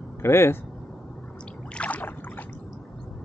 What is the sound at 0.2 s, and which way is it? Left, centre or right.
Speech, left.